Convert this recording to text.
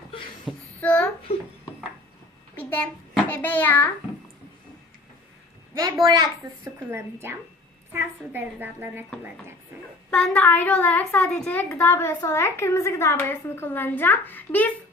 Su, bir de bebe yağı ve boraksız su kullanacağım. Sen Sudenaz abla ne kullanacaksın? Ben de ayrı olarak sadece gıda boyası olarak kırmızı gıda boyasını kullanacağım. Biz